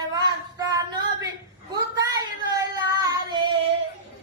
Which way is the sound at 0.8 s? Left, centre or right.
Centre.